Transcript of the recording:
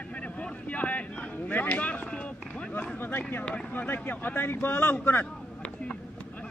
मैंने फोर्स किया है। शानदार स्ट्रोक। बाला हुकनत।